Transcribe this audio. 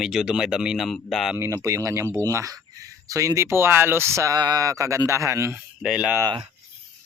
Medyo dumadami na, dami na po yung kanyang bunga. So hindi po halos sa kagandahan dahil.